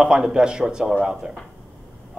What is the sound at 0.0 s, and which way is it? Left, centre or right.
A man's voice, centre.